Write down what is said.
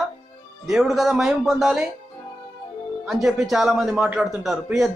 దేవుడు కదా మహిమ పొందాలి అని చెప్పి చాలామంది మాట్లాడుతుంటారు. ప్రియ.